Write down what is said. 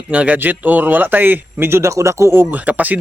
Nga gadget or wala tay medyo dako-dako og kapasidad.